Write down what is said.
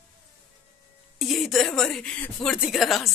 यही तो है हमारे फुर्ती का राज।